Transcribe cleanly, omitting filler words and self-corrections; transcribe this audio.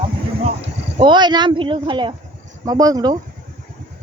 โอ้ย น้ำพิลึกให้แล้ว มาเบิ่งดู